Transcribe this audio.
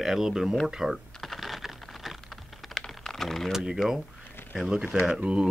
Add a little bit of Mortart. And there you go. And look at that. Ooh,